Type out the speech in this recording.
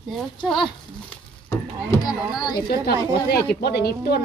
Để tôi thật có xe chỉ có để đi tuôn.